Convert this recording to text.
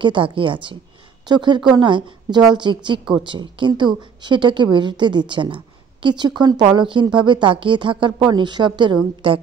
তাকিয়ে আছে। চোখের কোনায় জল চিকচিক করছে, কিন্তু সেটাকে বেরোতে দিচ্ছে না। কিছুক্ষণ পলকহীনভাবে তাকিয়ে থাকার পর নিঃশব্দে রুম ত্যাগ।